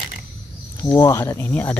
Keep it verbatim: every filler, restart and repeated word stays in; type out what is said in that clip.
Wah, dan ini ada.